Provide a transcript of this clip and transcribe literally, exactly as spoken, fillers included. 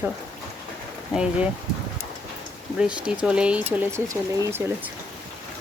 এই যে বৃষ্টি চলেই চলেছে, চলেই চলেছে।